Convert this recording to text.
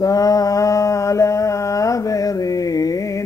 صلاة.